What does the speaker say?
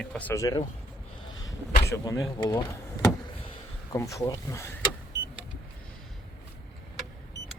Пасажирів, щоб у них було комфортно.